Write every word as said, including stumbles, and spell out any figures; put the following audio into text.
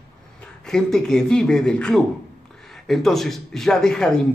Gente que vive del club. Entonces ya deja de